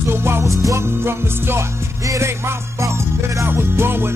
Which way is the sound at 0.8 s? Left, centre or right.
Right.